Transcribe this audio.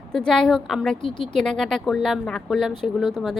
তো যাই হোক, আমরা কি কি কেনাকাটা করলাম না করলাম সেগুলো তোমাদের।